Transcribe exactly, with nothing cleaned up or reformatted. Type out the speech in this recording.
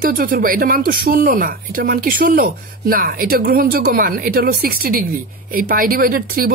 চতুর্ভাগ, এটা মান তো শূন্য না, এটা মান কি শূন্য না, এটা গ্রহণযোগ্য মান, এটা হলো সিক্সটি ডিগ্রি। এই পাই ডিভাইডেড থ্রি।